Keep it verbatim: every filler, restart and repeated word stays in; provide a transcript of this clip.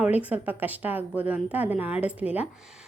ಅವಳಿಗೆ ಸ್ವಲ್ಪ ಕಷ್ಟ ಆಗ್ಬೋದು ಅಂತ ಅದನ್ನು ಆಡಿಸ್ಲಿಲ್ಲ.